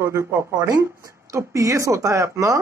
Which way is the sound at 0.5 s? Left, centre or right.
Right.